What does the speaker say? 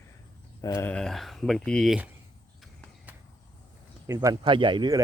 บางที เป็นวันพระใหญ่หรืออะไร